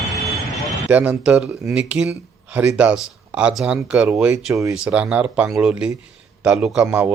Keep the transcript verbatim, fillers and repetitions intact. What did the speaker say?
त्यानंतर निखिल हरिदास आझानकर, वय चोवीस, राहणार पांगळोली, तालुका मावळ.